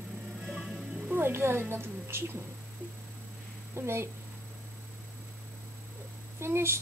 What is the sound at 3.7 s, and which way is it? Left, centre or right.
Speech, right.